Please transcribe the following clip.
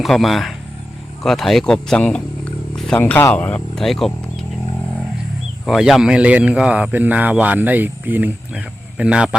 เข้ามา ก็ไถกบ สั่งข้าวนะครับ ไถกบ ก็ย่ำให้เลนก็เป็นนาหวานได้อีกปีหนึ่งนะครับ เป็นนาป